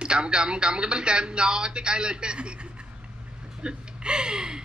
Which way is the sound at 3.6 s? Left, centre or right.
Right.